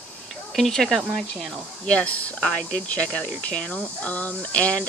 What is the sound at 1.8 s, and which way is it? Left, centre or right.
Speech, left.